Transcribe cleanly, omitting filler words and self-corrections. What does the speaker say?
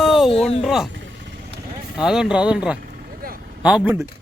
ഉണ്ട്രാ, അതുണ്ടാ, അതുണ്ടാ. ആ ഉണ്ട്.